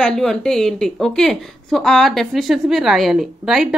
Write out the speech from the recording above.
Value అంటే ఏంటి? Okay, so ఆ డెఫినేషన్స్ మీరు రాయాలి. రైట్.